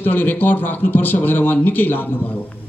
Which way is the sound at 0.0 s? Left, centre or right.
Left.